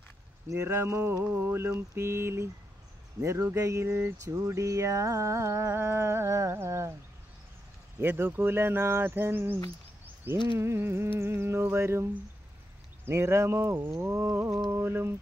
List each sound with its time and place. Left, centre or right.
0.7 s speech: right
1.1 s mantra: right
2.0 s speech: right
3.2 s music: right
4.2 s music: right
8.0 s speech: right